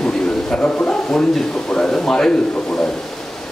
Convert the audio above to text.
முடிவது. கரப்புனா ஒளிஞ்சிருக்கக்கூடாது, மறைவு இருக்கக்கூடாது.